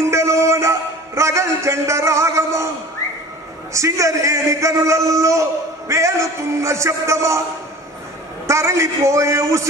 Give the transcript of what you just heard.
గుండెలోన రగల్ జెండ రాగమా, సింగరేణి గనులల్లో వేలుతున్న శబ్దమా, తరలిపోయే.